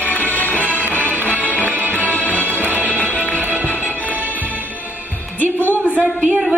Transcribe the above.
Диплом за первое.